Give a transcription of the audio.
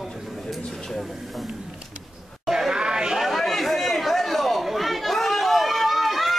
Che succede? Bello! Bello!